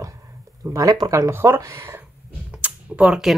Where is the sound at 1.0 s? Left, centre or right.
Right.